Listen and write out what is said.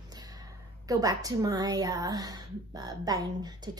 Go back to my bang tutorial.